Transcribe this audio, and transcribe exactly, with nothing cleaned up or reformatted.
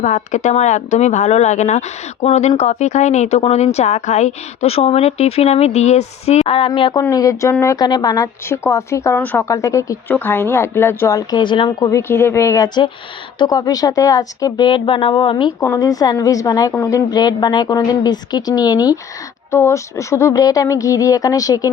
ভাত খেতে আমার একদমই ভালো লাগে না। কোনো দিন কফি খাই, নেই তো কোনো দিন চা খাই। তো সৌমেনের টিফিন আমি দিয়ে এসেছি, আর আমি এখন নিজের জন্য এখানে বানাচ্ছি কফি, কারণ সকাল থেকে কিচ্ছু খাইনি, এক গ্লাস জল খেয়েছিলাম, খুবই খিদে পেয়ে গেছে। তো কফির সাথে আজকে ব্রেড বানাবো আমি। কোনো দিন স্যান্ডউইচ বানাই, কোনো দিন ব্রেড বানাই, কোনো দিন বিস্কিট নিয়ে নিই। তো শুধু ব্রেড আমি ঘি দিয়ে এখানে সেঁকে।